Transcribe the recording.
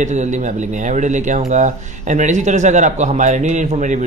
तो जल्दी मैं आपके लिए नया वीडियो लेके आऊँगा। एंड इसी तरह से अगर आपको हमारे न्यू इन्फॉर्मेटिव।